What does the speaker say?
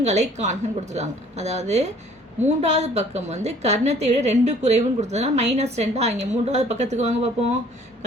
காண்கன்னு கொடுத்துருக்காங்க. அதாவது மூன்றாவது பக்கம் வந்து கர்ணத்தை விட 2 குறைவுன்னு கொடுத்ததுனா -2. இங்கே மூன்றாவது பக்கத்துக்கு வாங்க பார்ப்போம்.